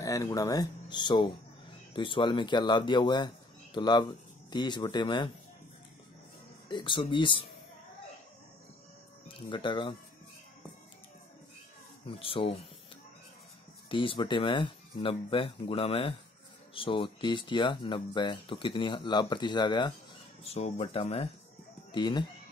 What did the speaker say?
N गुणा में 100। तो इस सवाल में क्या लाभ दिया हुआ है, तो लाभ 30 बटे में 120 घटा का 100, 30 बटे में 90 गुणा में 100, 30 दिया 90, तो कितनी लाभ प्रतिशत आ गया 100 बटा में 3।